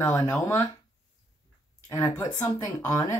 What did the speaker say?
Melanoma. And I put something on it.